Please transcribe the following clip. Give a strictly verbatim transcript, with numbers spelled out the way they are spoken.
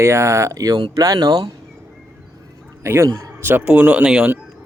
Kaya yung plano, ayun, sa puno na yon.